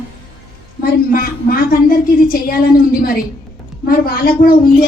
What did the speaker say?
మరి మాకందరికి ఇది చేయాలని ఉంది, మరి వాళ్ళకు కూడా ఉంది.